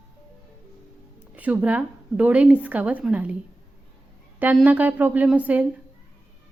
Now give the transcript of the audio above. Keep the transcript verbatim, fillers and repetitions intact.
शुभ्रा डोळे मिचकावत म्हणाली, त्यांना काय प्रॉब्लेम असेल?